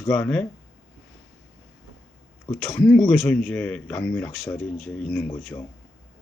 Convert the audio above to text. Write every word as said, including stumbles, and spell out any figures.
기간에 그 전국에서 이제 양민 학살이 이제 있는 거죠.